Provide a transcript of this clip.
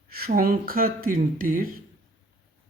সংখ্যা তিনটির।